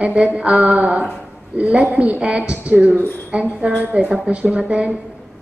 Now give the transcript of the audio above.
And then let me add to answer the Dr. Shwemawthan.